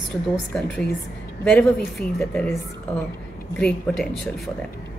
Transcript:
To those countries wherever we feel that there is a great potential for them.